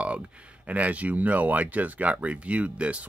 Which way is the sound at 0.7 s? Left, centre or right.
Right.